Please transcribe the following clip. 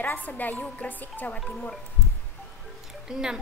Sedayu, Gresik, Jawa Timur. 6.